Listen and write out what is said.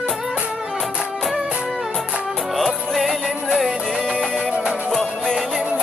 Ah leylim leylim, vah leylim.